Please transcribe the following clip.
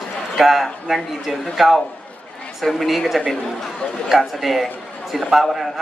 ກະຍັງດີເຈີຄືເກົ່າ. ເຊິ່ງມື້ນີ້ກໍຈະເປັນການສະແດງສິລະປະວັດທະນະທ